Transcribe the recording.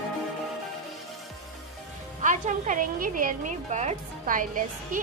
आज हम करेंगे Realme Buds wireless की।